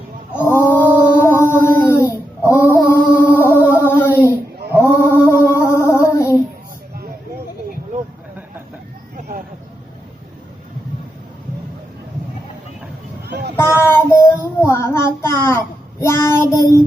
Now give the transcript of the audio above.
โอ้ย โอ้ย โอ้ย ตาดึงหัวผักกาด ยายดึง